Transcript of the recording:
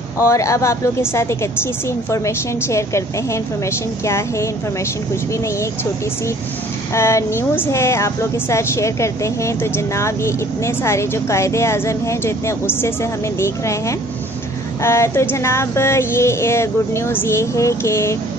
और अब आप लोग के साथ एक अच्छी सी इंफॉर्मेशन शेयर करते हैं। इन्फॉर्मेशन क्या है? इन्फॉर्मेशन कुछ भी नहीं है, एक छोटी सी न्यूज़ है, आप लोग के साथ शेयर करते हैं। तो जनाब ये इतने सारे जो कायदे आज़म हैं जो इतने गुस्से से हमें देख रहे हैं, तो जनाब ये गुड न्यूज़ ये है कि।